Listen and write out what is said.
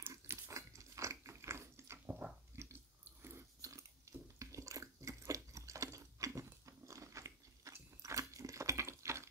(no speech)